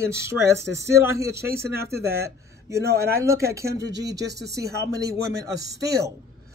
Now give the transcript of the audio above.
And stressed, they're still out here chasing after that, you know. And I look at Kendra G just to see how many women are still